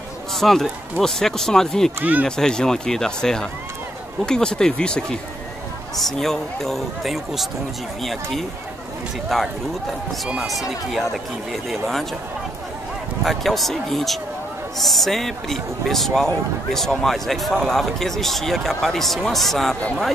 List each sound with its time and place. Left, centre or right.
0.3 s speech: centre
2.0 s speech: right
2.2 s speech: centre
13.2 s speech: centre